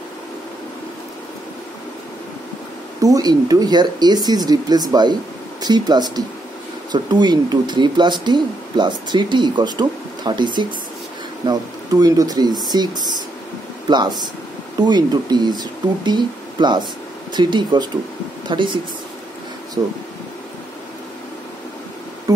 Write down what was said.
2 into, here S is replaced by 3 plus t. So 2 into 3 plus t plus 3t equals to 36. Now 2 into 3 is 6 plus 2 into t is 2t plus 3t equals to 36. So 2